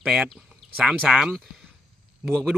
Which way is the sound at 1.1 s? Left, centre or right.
Centre.